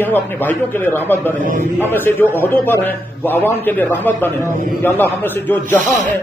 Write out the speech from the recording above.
हैं वो अपने भाइयों के लिए रहमत बने। हम में से जो ओहदों पर हैं वो अवाम के लिए रहमत बने। या अल्लाह, हम में से जो जहां हैं।